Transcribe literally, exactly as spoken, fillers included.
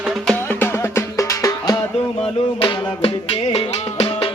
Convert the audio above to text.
ఆ దోమలు మనల గుడితే.